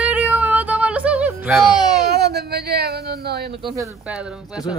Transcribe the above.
serio? ¿Me va a tapar los ojos? Claro. No, ¿a dónde me llevo? No, no, yo no confío en el Pedro. Me puede hacer.